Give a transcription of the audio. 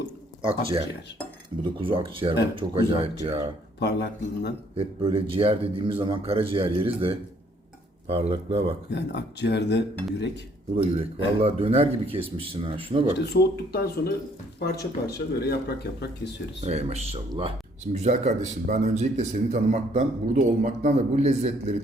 Akciğer. Akciğer. Bu da kuzu akciğer bak, çok Evet, kuzu akciğer. acayip ya. Parlaklığından. Hep böyle ciğer dediğimiz zaman karaciğer yeriz de parlaklığa bak. Yani akciğerde yürek. Bu da yürek. Vallahi döner gibi kesmişsin ha. Şuna bak. İşte soğuttuktan sonra parça parça böyle yaprak yaprak kesiyoruz. Ey maşallah. Şimdi güzel kardeşim, ben öncelikle seni tanımaktan, burada olmaktan ve bu lezzetleri